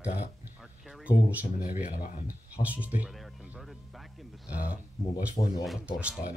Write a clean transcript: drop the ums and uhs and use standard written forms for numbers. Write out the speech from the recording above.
Koulussa menee vielä vähän hassusti. Mulla olisi voinut olla torstaina.